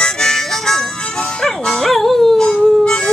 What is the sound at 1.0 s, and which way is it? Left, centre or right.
Harmonica, centre.